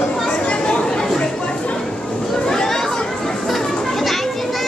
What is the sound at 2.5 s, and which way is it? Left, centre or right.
Chatter, centre.